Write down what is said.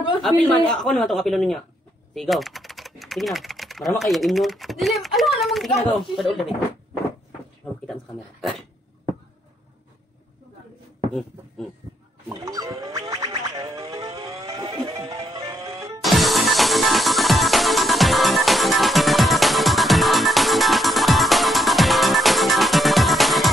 Apil man, ako naman tong apilon niya. Sige, go. Sige na. Marama kayo imnon. Dili, ano nga naman? Sige na, go. Padol dali. Kita mo sa camera.